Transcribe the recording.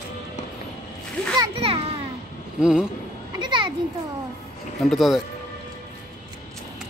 దీంతో అంటదా? అంటుతుంది.